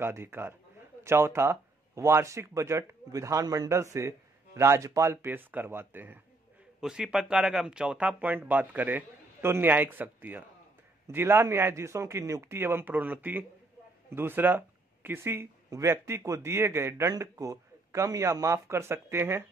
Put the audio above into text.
का अधिकार। चौथा, वार्षिक बजट विधानमंडल से राज्यपाल पेश करवाते हैं। उसी प्रकार अगर हम चौथा पॉइंट बात करें तो न्यायिक शक्तियां, जिला न्यायाधीशों की नियुक्ति एवं प्रोन्नति। दूसरा, किसी व्यक्ति को दिए गए दंड को कम या माफ कर सकते हैं।